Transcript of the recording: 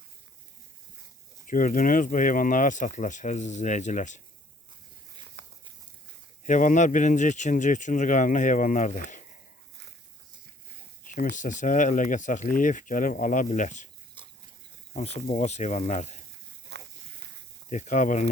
Gördüyünüz bu heyvanlar satılır, əziz izləyicilər. Heyvanlar birinci, ikinci, üçüncü qarınlı heyvanlardır. Kim istəsə əlaqə saxlayıb gəlib ala bilər. Hamısı boğaz heyvanlardır. Dekabrın.